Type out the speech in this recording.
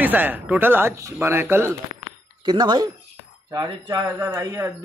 आया टोटल आज, माने कल कितना भाई? 4,500 आई है।